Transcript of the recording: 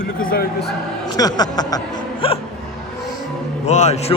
Kızlar beklesin. Vay şu.